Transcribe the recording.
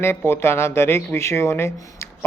પોતાના દરેક વિષયોને.